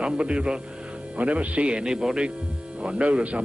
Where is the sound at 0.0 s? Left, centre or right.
Right.